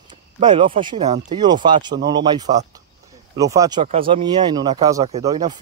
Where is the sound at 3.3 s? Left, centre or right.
Centre.